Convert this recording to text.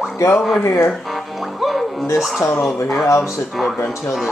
Go over here, in this tunnel over here, opposite to where Brentilda